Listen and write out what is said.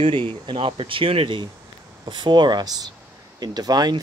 Beauty and opportunity before us in divine.